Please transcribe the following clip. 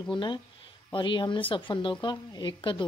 बुना है और ये हमने सब फंदों का एक का दो।